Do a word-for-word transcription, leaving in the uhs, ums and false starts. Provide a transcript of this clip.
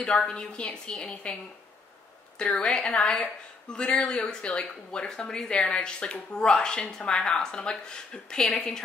Dark and you can't see anything through it. And I literally always feel like, what if somebody's there? And I just like rush into my house and I'm like panicking.